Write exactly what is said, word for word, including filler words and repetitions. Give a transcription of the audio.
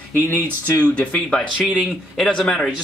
He needs to defeat by cheating. It doesn't matter. He just